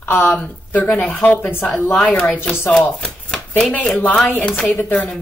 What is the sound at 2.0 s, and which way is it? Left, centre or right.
Speech, centre.